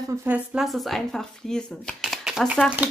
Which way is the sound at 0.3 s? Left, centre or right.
Right.